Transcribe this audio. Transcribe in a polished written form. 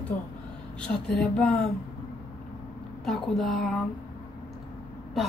To šta treba. Tako da.